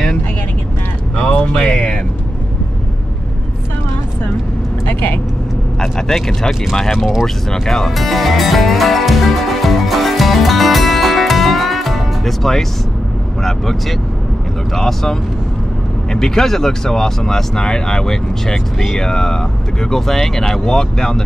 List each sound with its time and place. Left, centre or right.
1.1 s a sound: left
1.7 s music: left
4.8 s vehicle: left
5.8 s speech: centre
7.5 s speech: centre
7.9 s music: centre
13.4 s speech: centre